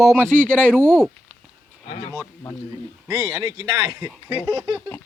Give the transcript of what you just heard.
บอกมาสิจะได้รู้ มันจะหมด นี่อันนี้กินได้